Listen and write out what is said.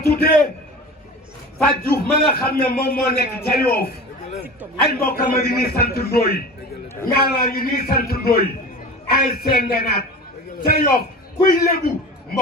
Tuddee Fatou Diouf ma nga xam ne moom moo nekk ca Yoof. Ay mbokkam a ngi nii sant Ndooy, ngaalaa ngi nii sant Ndooy, ay seen ndenaat ca Yoof kuy lébu.